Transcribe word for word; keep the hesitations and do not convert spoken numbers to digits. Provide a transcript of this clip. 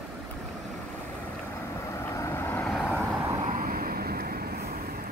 (no speech)